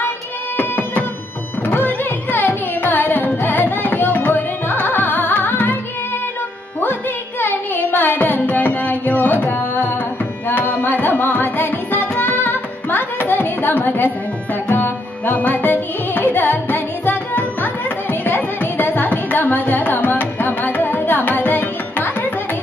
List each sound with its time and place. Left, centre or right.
0.6 s music: left
1.7 s carnatic music: left
3.3 s music: left
6.8 s music: left